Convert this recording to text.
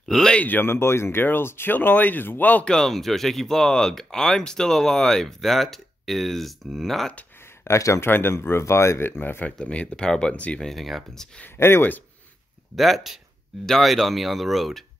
Ladies and gentlemen, boys and girls, children of all ages, welcome to a Shaky Vlog. I'm still alive. That is not... Actually, I'm trying to revive it. Matter of fact, let me hit the power button, see if anything happens. Anyways, that died on me on the road.